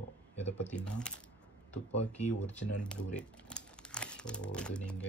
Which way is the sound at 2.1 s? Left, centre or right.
Left.